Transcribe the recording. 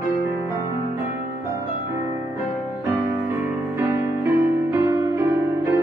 (no speech)